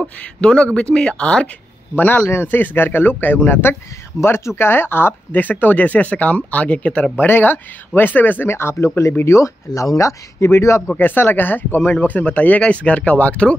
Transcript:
दोनों के बीच में ये आर्क बना लेने से इस घर का लुक कई गुना तक बढ़ चुका है। आप देख सकते हो जैसे जैसे काम आगे की तरफ बढ़ेगा वैसे वैसे मैं आप लोग के लिए वीडियो लाऊंगा। ये वीडियो आपको कैसा लगा है कमेंट बॉक्स में बताइएगा। इस घर का वॉक थ्रू।